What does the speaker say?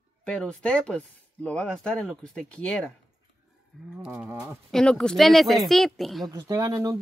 Pero usted, pues, lo va a gastar en lo que usted quiera. Ajá. En lo que usted Mire, pues, necesite. Lo que usted gana en un